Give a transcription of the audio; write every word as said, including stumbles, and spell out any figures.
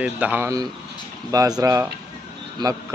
धान, बाजरा, मक्का।